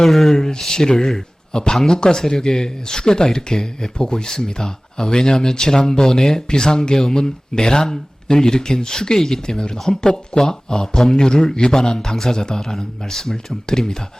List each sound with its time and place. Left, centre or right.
0.0 s speech: centre
10.0 s speech: centre